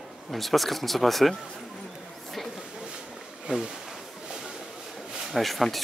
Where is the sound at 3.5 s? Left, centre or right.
Right.